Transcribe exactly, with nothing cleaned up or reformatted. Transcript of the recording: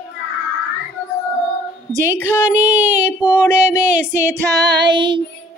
যেখানে পড়বে সেথায়।